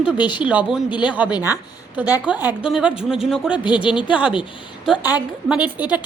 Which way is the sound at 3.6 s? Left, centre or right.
Left.